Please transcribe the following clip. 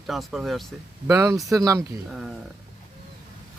Transfer হয়ে আসছে। ব্রাঞ্চের নাম কি?